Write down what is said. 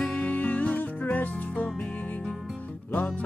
You've dressed for me. Locks.